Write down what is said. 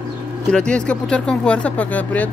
Y lo tienes que puchar con fuerza para que apriete.